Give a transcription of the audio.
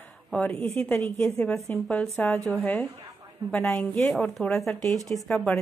और इसी तरीके से बस सिंपल सा जो है बनाएंगे और थोड़ा सा टेस्ट इसका बढ़।